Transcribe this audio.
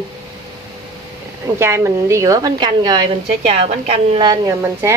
Anh trai mình đi rửa bánh canh rồi, mình sẽ chờ bánh canh lên rồi mình sẽ.